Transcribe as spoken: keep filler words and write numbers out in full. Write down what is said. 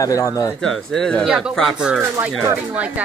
Have it on the. It does. It is Yeah. a Yeah, but once you're like proper, you know. hurting like that.